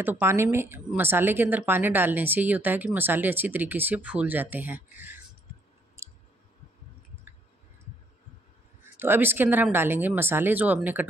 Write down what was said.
तो पानी में, मसाले के अंदर पानी डालने से ये होता है कि मसाले अच्छी तरीके से फूल जाते हैं। तो अब इसके अंदर हम डालेंगे मसाले जो हमने।